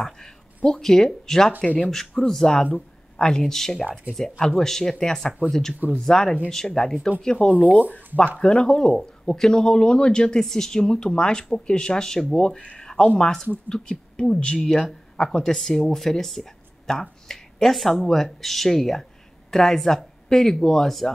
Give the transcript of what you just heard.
Porque já teremos cruzado a linha de chegada. Quer dizer, a lua cheia tem essa coisa de cruzar a linha de chegada. Então, o que rolou, bacana, rolou. O que não rolou, não adianta insistir muito mais, porque já chegou ao máximo do que podia acontecer ou oferecer, tá? Essa lua cheia traz a perigosa